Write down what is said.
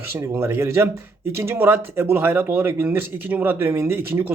Şimdi bunlara geleceğim. İkinci Murat Ebul Hayrat olarak bilinir. İkinci Murat döneminde 2.